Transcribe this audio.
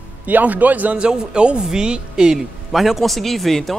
E há uns 2 anos eu ouvi ele, mas não consegui ver. Então